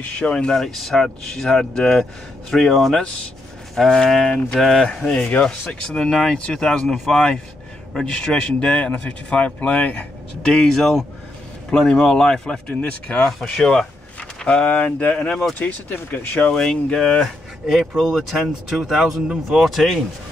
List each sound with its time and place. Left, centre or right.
0.2 s speech: centre
0.6 s speech: centre; by 10.0 s left
10.4 s speech: centre
15.1 s speech: centre
15.6 s speech: left
16.5 s speech: centre